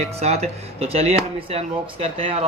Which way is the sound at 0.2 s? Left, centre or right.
Right.